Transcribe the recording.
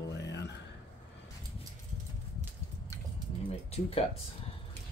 The way in. You make two cuts.